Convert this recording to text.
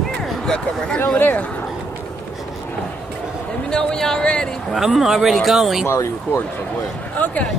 You gotta come right here. Over there. Let me know when y'all ready. Well, I'm already going. I'm already recording, so go ahead. Okay.